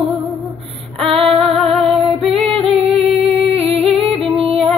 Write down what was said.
I believe in